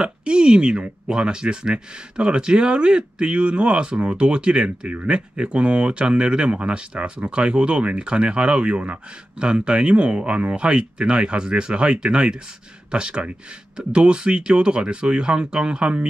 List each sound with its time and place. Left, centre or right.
0.0 s speech: right
4.6 s speech: right
5.0 s speech: right